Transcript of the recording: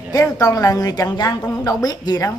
Chứ con là người trần gian con cũng đâu biết gì đâu.